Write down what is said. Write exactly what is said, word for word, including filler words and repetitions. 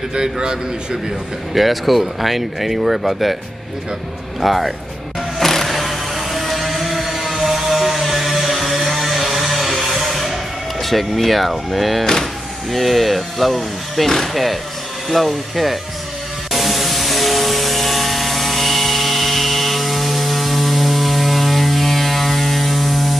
To day driving, you should be okay. Yeah, that's cool. I ain't, I ain't even worried about that. Okay. All right. Check me out, man. Yeah, floating, spinning cats, floating cats.